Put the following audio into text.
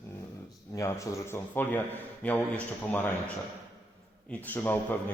miała przezroczystą folię, miał jeszcze pomarańcze i trzymał pewnie.